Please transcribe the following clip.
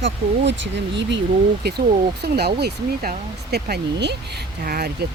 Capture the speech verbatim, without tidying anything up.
갖고 지금 잎이 이렇게 쏙쏙 나오고 있습니다. 스테파니. 자, 이렇게.